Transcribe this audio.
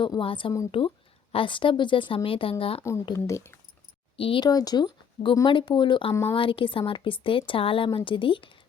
వాసముంటూ అష్టభుజ సమేతంగా ఉంటుంది. ఈరోజు గుమ్మడి పూలు అమ్మవారికి సమర్పిస్తే చాలా మంచిది.